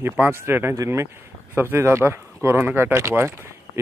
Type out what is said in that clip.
ये 5 स्टेट हैं जिनमें सबसे ज़्यादा कोरोना का अटैक हुआ है।